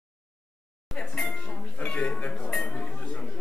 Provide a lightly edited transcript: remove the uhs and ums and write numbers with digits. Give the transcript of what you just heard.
Ok, d'accord. Je m'occupe de ça.